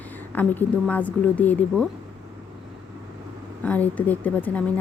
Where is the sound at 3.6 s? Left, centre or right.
Centre.